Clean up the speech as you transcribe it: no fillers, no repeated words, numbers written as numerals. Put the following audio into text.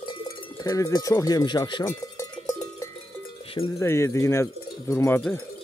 Pelidi çok yemiş akşam. Şimdi de yedi, yine durmadı.